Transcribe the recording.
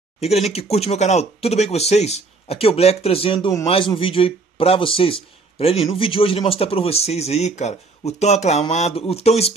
E galerinha que curte meu canal, tudo bem com vocês? Aqui é o Black trazendo mais um vídeo aí pra vocês. Galerinha, no vídeo de hoje eu vou mostrar pra vocês aí, cara, o tão aclamado, o tão esperado.